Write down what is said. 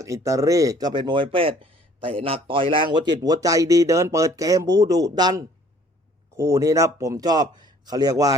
อิตาลีก็เป็นมวยเป็ดเตะหนักต่อยแรงหัวจิตหัวใจดีเดินเปิดเกมบูดุดัน คู่นี้นะผมชอบเขาเรียกว่า